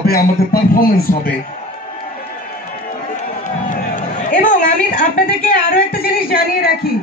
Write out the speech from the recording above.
আমাদের পারফরমেন্স হবে। এবং আমি আপনাদেরকে আরো একটা জিনিস জানিয়ে রাখি।